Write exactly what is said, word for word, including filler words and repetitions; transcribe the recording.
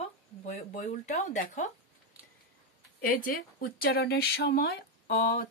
বই উল্টাও দেখো, এই যে উচ্চারণের সময় অ।